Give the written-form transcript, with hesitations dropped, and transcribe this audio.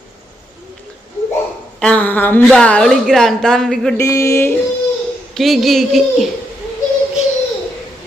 அம்பா ஒழிக்கிறான் தம்பி குட்டி. Key key key.